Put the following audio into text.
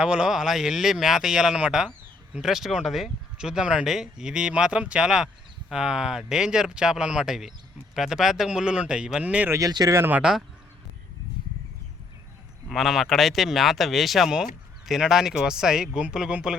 చేపలు అలా వెళ్ళి మేత వేయాలన్నమాట. ఇంట్రెస్ట్గా ఉంటుంది, చూద్దాం రండి. ఇది మాత్రం చాలా డేంజర్ చేపలు అనమాట. ఇవి పెద్ద పెద్ద ముళ్ళులు ఉంటాయి. ఇవన్నీ రొయ్యల చెరువే అనమాట. మనం అక్కడైతే మేత వేశాము, తినడానికి వస్తాయి గుంపులు గుంపులుగా.